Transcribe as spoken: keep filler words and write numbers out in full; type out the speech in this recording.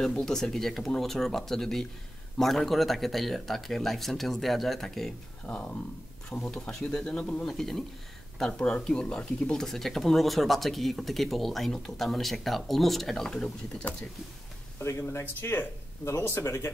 বলতেছে আর কি যে একটা পনেরো বছরের বাচ্চা যদি মার্ডার করে তাকে তাই তাকে লাইফ সেন্টেন্স দেওয়া যায়, তাকে আম, সম্ভবত ফাঁসিও দেওয়া যায় না বললো নাকি জানি। তারপর আর কি বললো, আর কি কি বলতেছে যে একটা পনেরো বছরের বাচ্চা কি কি করতে কেপেবল আইনত, তার মানে সে একটা অলমোস্ট অ্যাডাল্ট, এটা বুঝতে চাচ্ছে আর কি। In the next year. And they'll also be able to get